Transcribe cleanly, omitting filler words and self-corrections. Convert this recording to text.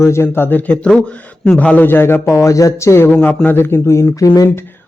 রয়েছেন, তাদের ক্ষেত্রেও ভালো জায়গা পাওয়া যাচ্ছে এবং আপনাদের কিন্তু ইনক্রিমেন্ট।